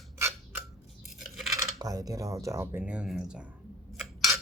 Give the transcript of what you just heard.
ไก่ที่เราจะเอาไปนึ่งนะจ๊ะ